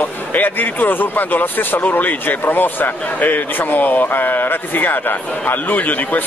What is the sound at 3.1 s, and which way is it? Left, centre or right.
Speech, left.